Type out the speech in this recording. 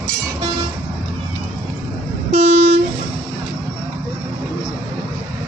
(no speech)